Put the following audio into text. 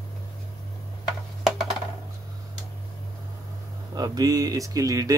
अभी इसकी लीडें।